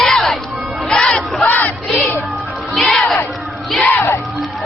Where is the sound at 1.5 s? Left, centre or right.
Left.